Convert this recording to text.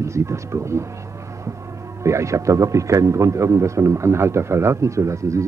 Sie das beruhigt. Ja, ich habe da wirklich keinen Grund, irgendwas von einem Anhalter verlauten zu lassen. Sie